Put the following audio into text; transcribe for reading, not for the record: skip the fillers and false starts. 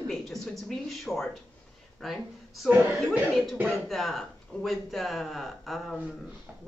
Pages, so it's really short, right? So he would meet with